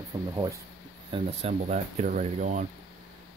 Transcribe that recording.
From the hoist and assemble that, get it ready to go on.